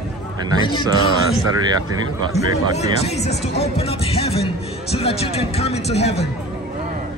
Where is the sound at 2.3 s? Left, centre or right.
Centre.